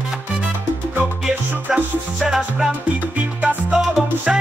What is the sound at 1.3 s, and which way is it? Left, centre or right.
Music, centre.